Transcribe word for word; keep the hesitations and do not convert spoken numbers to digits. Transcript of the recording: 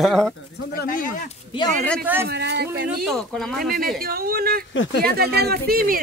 Son de la misma. Viejo, el reto es un minuto con la mano. Se me metió una y anda el dedo así, mire.